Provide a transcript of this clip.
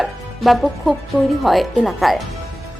ব্যাপক ক্ষোভ তৈরি হয় এলাকায়।